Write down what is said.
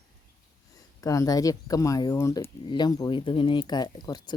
കാന്താരിയൊക്കെ മഴ കൊണ്ട് എല്ലാം പോയി. ഇത് പിന്നെ ഈ കുറച്ച്.